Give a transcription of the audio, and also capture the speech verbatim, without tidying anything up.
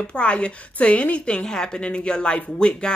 Prior to anything happening in your life with God.